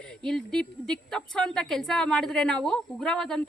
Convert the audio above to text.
ಇಲ್ಲಿ ದಿಕ್ ತಪ್ಪಿಸೋಂಥ ಕೆಲಸ ಮಾಡಿದ್ರೆ ನಾವು ಉಗ್ರವಾದಂಥ.